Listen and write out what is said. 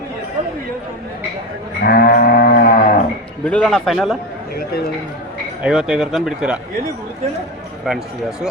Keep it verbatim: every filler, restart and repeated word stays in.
ಬಿಡುದಣ್ಣ final? ಐವತ್ತೈದರ ತನಕ ಬಿಡ್ತೀರಾ friends? ಹಸು.